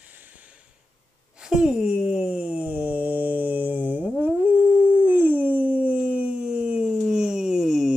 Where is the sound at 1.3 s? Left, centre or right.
Centre.